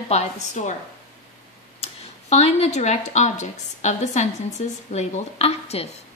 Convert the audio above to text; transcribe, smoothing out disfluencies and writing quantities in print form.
By the store. Find the direct objects of the sentences labeled active.